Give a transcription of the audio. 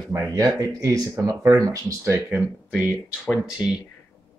May yet. It is, if I'm not very much mistaken, the